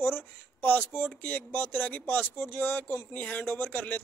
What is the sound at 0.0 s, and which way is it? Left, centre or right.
Speech, left.